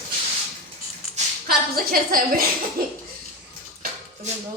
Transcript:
Karpuza kertaya.